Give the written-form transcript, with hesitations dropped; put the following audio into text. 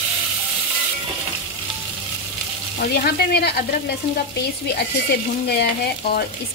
और यहाँ पे मेरा अदरक लहसुन का पेस्ट भी अच्छे से भुन गया है और इस